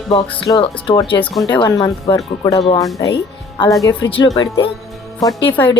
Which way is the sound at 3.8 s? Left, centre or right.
Centre.